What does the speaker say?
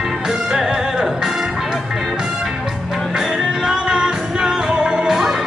Is better than any love I know.